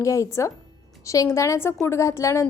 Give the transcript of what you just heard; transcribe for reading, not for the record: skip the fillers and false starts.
घ्यायचं. शेंगदाण्याचं कूट घातल्यानंतर.